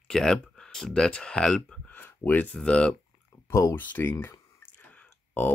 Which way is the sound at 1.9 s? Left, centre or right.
Left.